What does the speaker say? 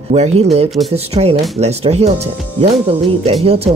where he lived with his trainer, Lester Hilton. Young believed that Hilton